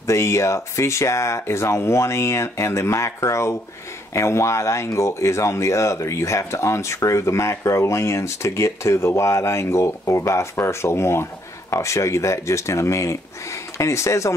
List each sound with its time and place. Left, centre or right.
0.0 s speech: left